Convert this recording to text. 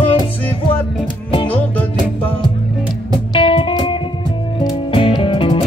Und sie warten unter die Baum.